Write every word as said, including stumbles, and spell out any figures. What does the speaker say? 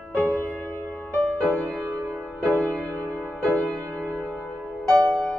(no speech)